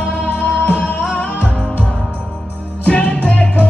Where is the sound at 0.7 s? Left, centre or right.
Left.